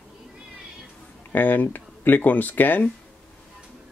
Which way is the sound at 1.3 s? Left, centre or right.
Left.